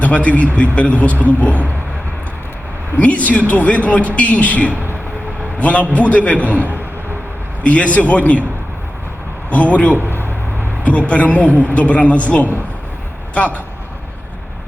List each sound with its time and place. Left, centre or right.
0.3 s a man's voice: left
3.0 s speech: left
5.9 s speech: left
7.6 s speech: left
9.5 s speech: left